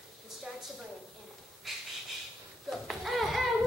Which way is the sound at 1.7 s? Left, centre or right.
Centre.